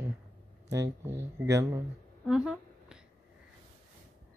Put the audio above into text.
Thank you. Again.